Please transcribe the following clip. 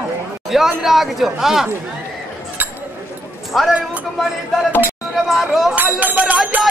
ध्यान राखजो। हाँ। अरे उगमणी धरती मारो आलम राजा।